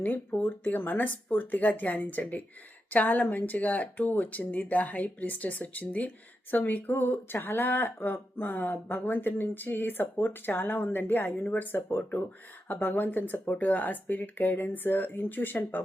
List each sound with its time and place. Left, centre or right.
0.0 s speech: left